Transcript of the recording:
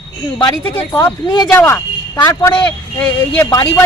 বাড়ি থেকে কফ নিয়ে যাওয়া, তারপরে ইয়ে বাড়ি বাড়ি।